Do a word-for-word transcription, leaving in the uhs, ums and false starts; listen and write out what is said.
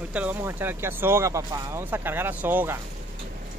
Ahorita lo vamos a echar aquí a soga, papá. Vamos a cargar a soga.